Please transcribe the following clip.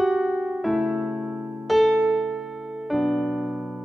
(no speech)